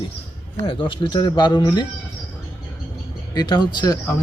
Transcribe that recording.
হ্যাঁ, 10 লিটারে 12 মিলি। এটা হচ্ছে আমি।